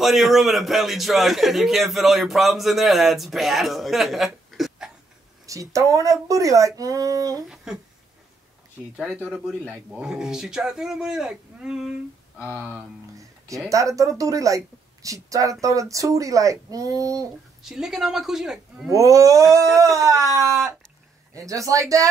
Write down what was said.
Plenty of room in a Bentley truck, and you can't fit all your problems in there? That's bad. Okay. She throwing her booty like, mm. She tried to throw the booty like, whoa. She tried to throw the booty like, mm. Okay. She tried to throw the booty like, she tried to throw the tootie like, mm. She licking on my coochie like, mm. Whoa! And just like that.